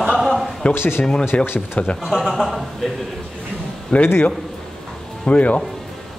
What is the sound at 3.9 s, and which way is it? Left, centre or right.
Speech, left.